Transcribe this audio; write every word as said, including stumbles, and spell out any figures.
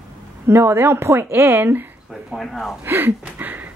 No, they don't point in. So they point out.